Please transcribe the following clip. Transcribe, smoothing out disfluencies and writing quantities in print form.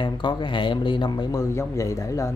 Em có cái hệ Emily 570 giống vậy để lên.